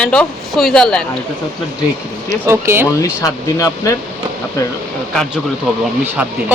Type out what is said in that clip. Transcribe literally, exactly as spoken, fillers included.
Of Switzerland. আর এটা হচ্ছে আপনার ডে ক্রিম, ঠিক আছে? Okay. Only সাত দিনে আপনার আপনার কার্যকরিত হবে, অনলি সাত দিন।